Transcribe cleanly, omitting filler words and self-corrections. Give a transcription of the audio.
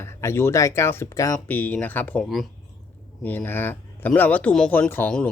อายุได้ 99 ปีนะครับผม นี่นะฮะสำหรับวัตถุมงคลของหลวง